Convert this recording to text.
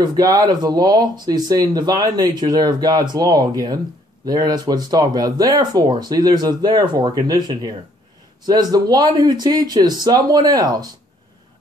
Of God, of the law. See, he's saying divine nature there of God's law again. There, that's what it's talking about. Therefore, see, there's a therefore condition here. It says the one who teaches someone else